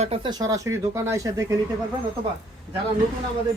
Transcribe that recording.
আছে সরাসরি দোকানে এসে দেখে নিতে পারবেন, অথবা যারা নতুন আমাদের।